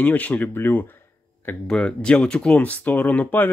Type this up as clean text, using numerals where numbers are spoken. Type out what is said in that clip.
Я не очень люблю как бы делать уклон в сторону Павела.